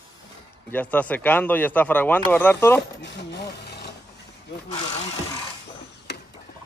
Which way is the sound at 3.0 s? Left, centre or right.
Left.